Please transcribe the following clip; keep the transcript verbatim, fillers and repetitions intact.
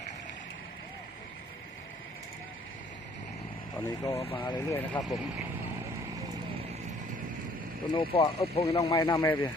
ตอนนี้ก็มาเรื่อยๆนะครับผม ตัวโนปอเออพงน้องไม้หน้าแม่เบีย